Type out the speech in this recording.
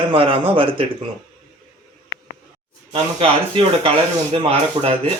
மாறாமல் வறுத்தெடுக்கணும். நமக்கு அரிசியோட கலர் வந்து மாறக்கூடாது.